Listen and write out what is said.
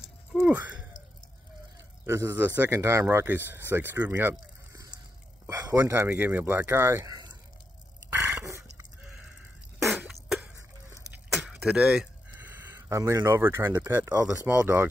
Whew. This is the second time Rocky's like screwed me up. One time he gave me a black eye. Today, I'm leaning over trying to pet all the small dogs.